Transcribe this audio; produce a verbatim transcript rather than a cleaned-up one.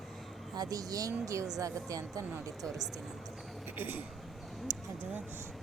ಅದು ಹೆಂಗೆ ಯೂಸ್ ಆಗುತ್ತೆ ಅಂತ ನೋಡಿ ತೋರಿಸ್ತೀನಂತ. ಅದು.